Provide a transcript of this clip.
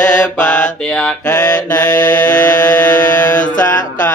padakkhiṇe.